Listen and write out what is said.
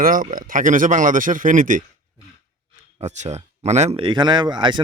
থাকেন হচ্ছে বাংলাদেশের ফেনীতে। আচ্ছা, মানে এখানে আইসেন।